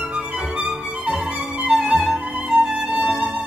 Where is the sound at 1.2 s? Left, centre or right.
Right.